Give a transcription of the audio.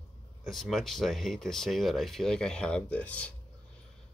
As much as I hate to say that, I feel like I have this.